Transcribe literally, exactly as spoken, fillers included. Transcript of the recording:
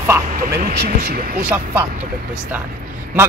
Fatto Melucci Musillo, cosa ha fatto per quest'area? Ma